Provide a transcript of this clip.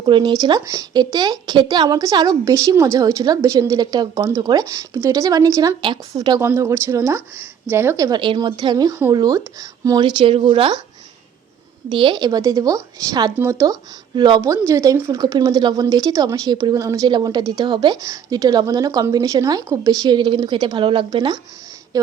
করে নিয়েছিলাম। এতে খেতে আমার কাছে আরও বেশি মজা হয়েছিল, বেসন দিলে একটা গন্ধ করে, কিন্তু এটা যে বানিয়েছিলাম এক ফুটা গন্ধ করছিল না। যাই হোক, এবার এর মধ্যে আমি হলুদ, মরিচের গুঁড়া দিয়ে এবার দিয়ে দেবো স্বাদ মতো লবণ। যেহেতু আমি ফুলকপির মধ্যে লবণ দিয়েছি, তো আমার সেই পরিমাণ অনুযায়ী লবণটা দিতে হবে। দুটো লবণ যেন কম্বিনেশন হয়, খুব বেশি হয়ে গেলে কিন্তু খেতে ভালো লাগবে না।